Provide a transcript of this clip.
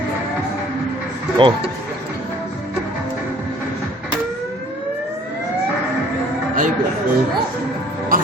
어. 아이고. 오.